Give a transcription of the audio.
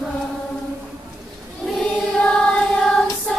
We are young.